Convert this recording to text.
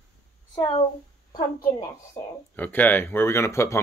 So, Pumpkin Nester. Okay, where are we going to put